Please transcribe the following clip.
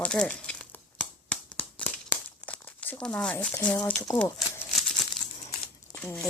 거를 탁 치거나 이렇게 해가지고.